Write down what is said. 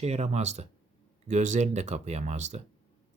Yaramazdı. Gözlerini de kapayamazdı.